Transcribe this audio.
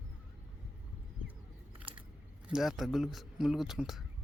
జాగ్రత్త, ముళ్ళు గుచ్చుకుంటుంది.